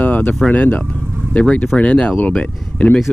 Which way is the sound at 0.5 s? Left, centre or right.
Left.